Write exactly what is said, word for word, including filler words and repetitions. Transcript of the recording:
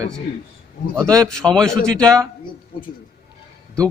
অতএব সময়সূচিটা দু।